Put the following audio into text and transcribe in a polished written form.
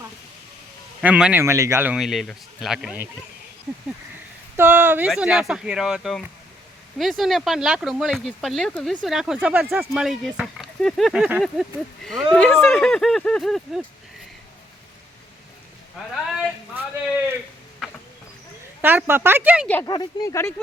મને મળી ગાલો, હું લઈ લઉં લાકડી અહીંથી. તો વિશુને બચ્ચા સુખી રહો તુમ. વિશુને પણ લાકડું મળી ગયું છે, પણ વિશુને આખું જબરજસ્ત મળી ગયું છે. વિશુ. તાર પપ્પા ક્યાં ગયા? ઘડીક ની ઘડીક.